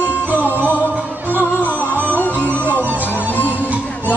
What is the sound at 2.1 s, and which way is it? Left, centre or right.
Music, left.